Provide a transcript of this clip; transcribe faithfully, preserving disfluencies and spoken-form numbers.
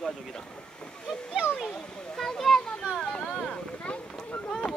가족이다. 새끼 오이. 가게에다가.